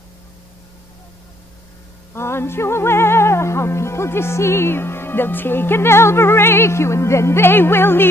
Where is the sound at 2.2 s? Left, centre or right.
Left.